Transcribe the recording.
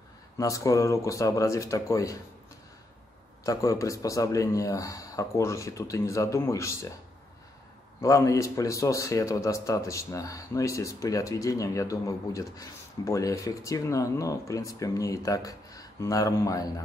На скорую руку сообразив такое приспособление о кожухе, тут и не задумаешься. Главное, есть пылесос, и этого достаточно. Но если с пылеотведением, я думаю, будет более эффективно. Но, в принципе, мне и так нормально.